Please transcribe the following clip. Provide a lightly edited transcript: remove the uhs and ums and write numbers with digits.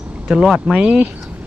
จะรอดไหม